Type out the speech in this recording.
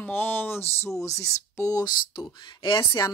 Famosos exposto. Essa é a